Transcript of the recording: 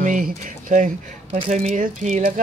มันเคยมี SP แล้วก็